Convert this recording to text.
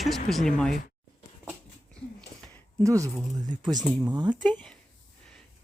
Щось познімаю. Дозволили познімати.